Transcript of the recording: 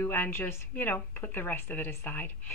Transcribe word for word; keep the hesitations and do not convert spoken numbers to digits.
And just, you know, put the rest of it aside.